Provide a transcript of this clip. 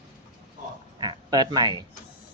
อ่ะ เปิดใหม่